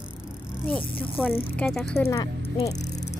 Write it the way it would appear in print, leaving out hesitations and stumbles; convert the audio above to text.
นี่ทุกคนใกล้จะขึ้นละนี่